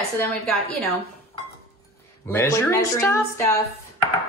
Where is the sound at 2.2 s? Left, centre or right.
Centre.